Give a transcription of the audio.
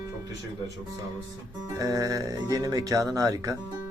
Çok teşekkürler, çok sağ olasın. Yeni mekanın harika.